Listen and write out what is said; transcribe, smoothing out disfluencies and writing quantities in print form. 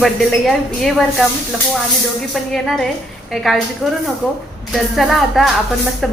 बड्डेला या, ये बरं का. म्हटलं हो, आम्ही दोघी पण येणार आहे, काही काळजी करू नको. तर चला आता आपण मस्त.